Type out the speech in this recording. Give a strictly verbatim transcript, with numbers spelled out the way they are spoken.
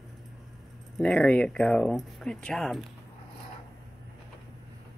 There you go. Good job.